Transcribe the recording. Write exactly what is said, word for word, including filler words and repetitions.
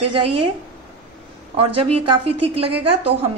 जाइए और जब ये काफी थिक लगेगा तो हम।